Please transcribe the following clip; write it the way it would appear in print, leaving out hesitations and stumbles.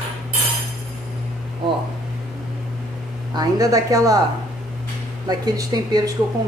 Ó, ainda daqueles temperos que eu comprei.